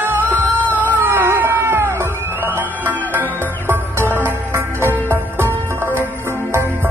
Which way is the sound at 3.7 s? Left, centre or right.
Right.